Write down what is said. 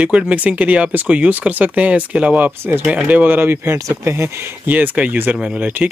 Liquid mixing के लिए आप इसको यूज़ कर सकते हैं। इसके अलावा आप इसमें अंडे वगैरह भी फेंट सकते हैं। ये इसका यूज़र मैनुअल है, ठीक।